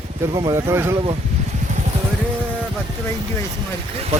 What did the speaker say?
ചെറുപ്പം മുതൽ എത്ര വയസ്സുള്ളപ്പോ? ഒരു 10-15 വയസ്സ് മുതൽക്ക്.